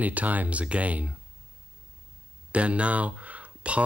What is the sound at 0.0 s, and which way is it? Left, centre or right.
Speech, right.